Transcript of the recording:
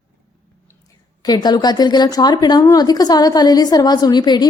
खेड तालुक्यातील गेल्या 4 पिढ्यांहून अधिक चालत आलेली सर्वात जुनी पेढी.